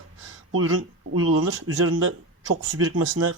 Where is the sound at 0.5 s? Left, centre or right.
Right.